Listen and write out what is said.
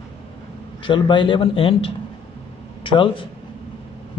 12 by 11 and 12.